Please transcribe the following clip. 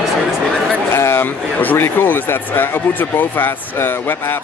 What's really cool is that Ubuntu both has web apps.